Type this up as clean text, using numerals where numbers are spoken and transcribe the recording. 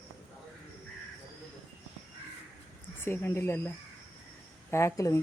ജിപ്സിയെ കണ്ടില്ലല്ലോ, ബാക്കിൽ.